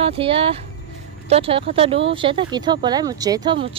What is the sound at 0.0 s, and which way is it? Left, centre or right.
Speech, centre.